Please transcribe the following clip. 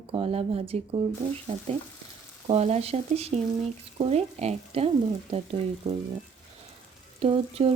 কলা ভাজি করব, সাথে কলার সাথে শিম মিক্স করে একটা ভর্তা তৈরি করব। তো।